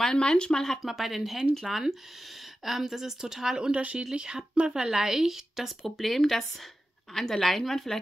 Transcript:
Weil manchmal hat man bei den Händlern, das ist total unterschiedlich, hat man vielleicht das Problem, dass an der Leinwand vielleicht